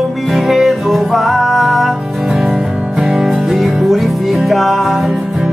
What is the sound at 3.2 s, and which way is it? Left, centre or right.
Music, centre.